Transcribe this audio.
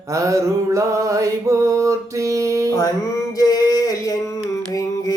அருளாய் போற்றி. அஞ்சேல் என்றிங்கு.